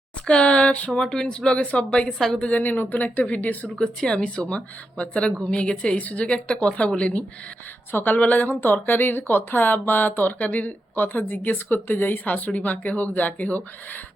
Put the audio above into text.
নমস্কার, সোমা টুইন্স ব্লগে সবাইকে স্বাগত জানিয়ে নতুন একটা ভিডিও শুরু করছি। আমি সোমা। বাচ্চারা ঘুমিয়ে গেছে, এই সুযোগে একটা কথা বলে নিই। সকালবেলা যখন তরকারির কথা বা তরকারির কথা জিজ্ঞেস করতে যাই, শাশুড়ি মাকে হোক যাকে হোক,